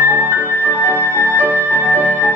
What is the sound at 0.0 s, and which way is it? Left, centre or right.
Music, right.